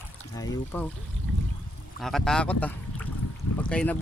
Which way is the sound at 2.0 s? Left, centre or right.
Centre.